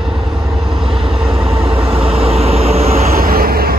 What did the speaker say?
(no speech)